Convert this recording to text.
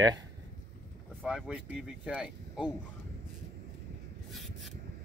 Yeah. The 5-weight BVK. Oh.